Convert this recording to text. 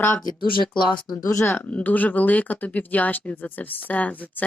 Справді дуже класно, дуже, дуже велика тобі вдячність за це все, за це.